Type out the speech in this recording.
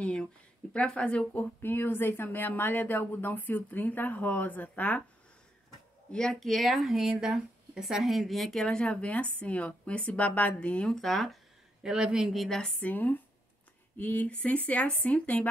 E para fazer o corpinho, eu usei também a malha de algodão fio 30 rosa, tá? E aqui é a renda, essa rendinha que ela já vem assim, ó, com esse babadinho, tá? Ela é vendida assim. E sem ser assim, tem.